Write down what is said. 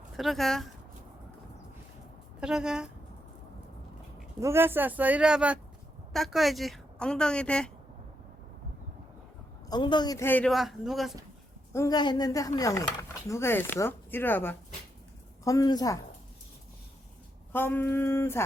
들어가. 들어가. 누가 쌌어? 이리 와봐. 닦아야지. 엉덩이 대. 엉덩이 대. 이리 와. 누가 응가 했는데 한 명이. 누가 했어? 이리 와봐. 검사. 검사.